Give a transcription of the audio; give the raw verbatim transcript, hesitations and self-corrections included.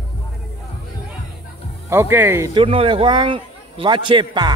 Ok, turno de Juan Bachepa.